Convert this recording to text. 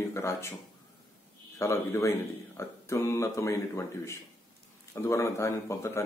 యొక్క రాజ్యం చాలా విలువైనది, అత్యున్నతమైనటువంటి విషయం. అందువలన దానిని పొందటానికి.